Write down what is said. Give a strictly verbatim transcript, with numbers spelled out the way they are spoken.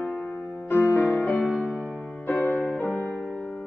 (no speech)